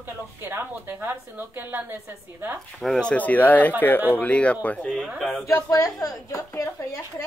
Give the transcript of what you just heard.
Que los queramos dejar, sino que es la necesidad. La necesidad es que obliga, pues. Sí, claro. Yo por eso, yo quiero que ella crezca.